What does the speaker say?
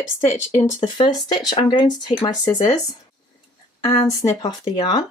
Stitch into the first stitch, I'm going to take my scissors and snip off the yarn.